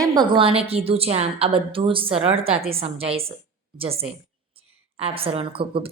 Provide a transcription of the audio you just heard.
ભગવાને કીધું છે આમ, આ બધું જ સરળતાથી સમજાઈ જશે. આપ સર્વનો ખૂબ ખૂબ.